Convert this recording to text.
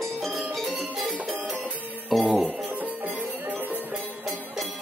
O.